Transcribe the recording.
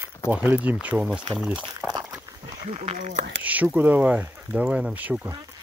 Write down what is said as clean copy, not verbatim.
Поглядим, что у нас там есть. Щуку давай. Щуку давай. Давай нам щуку.